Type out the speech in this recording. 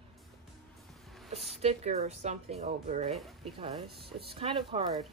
a sticker or something over it because it's kind of hard.